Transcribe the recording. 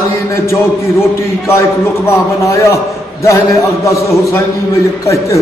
अली ने जौ की रोटी का एक लुकमा बनाया, दहने अक़दस हुसैनी में ये कहते।